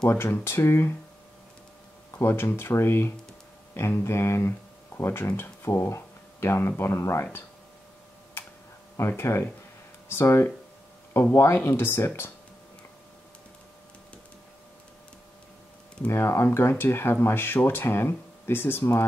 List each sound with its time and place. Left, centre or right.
0.1 s speech: left
2.1 s speech: left
8.9 s speech: left
16.1 s speech: left